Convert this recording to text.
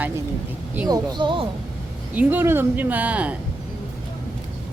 많이 있는데. 이거 없어. 인거는 없지만.